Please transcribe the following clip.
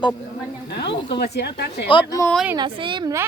อบ เอ้า ก็ว่าสิเอาตักแต่ อบหมูนี่นะซิมแล้